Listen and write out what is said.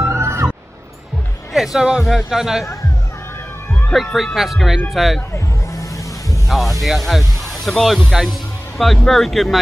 Yeah, so I've done a Creek Freak Massacre and the survival games, both very good.